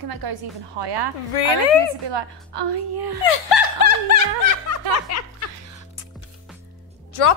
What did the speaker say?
That goes even higher. Really? I reckon it's a bit like, oh yeah, oh yeah. Drop.